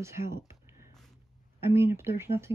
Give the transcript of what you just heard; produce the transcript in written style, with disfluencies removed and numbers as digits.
Help. I mean, if there's nothing